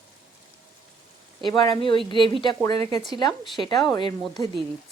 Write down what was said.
এবার আমি ওই গ্রেভিটা করে রেখেছিলাম, সেটাও এর মধ্যে দিয়ে দিচ্ছি।